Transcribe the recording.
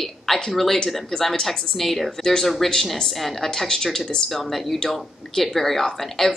I can relate to them because I'm a Texas native. There's a richness and a texture to this film that you don't get very often.